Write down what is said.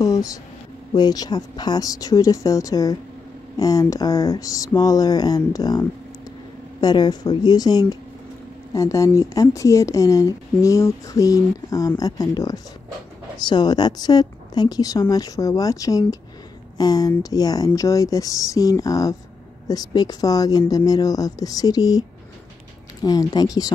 Which have passed through the filter and are smaller and better for using. And then you empty it in a new clean Eppendorf. So that's it. Thank you so much for watching, and yeah, enjoy this scene of this big fog in the middle of the city, and thank you so